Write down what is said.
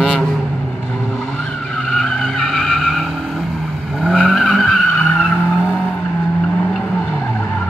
(no speech)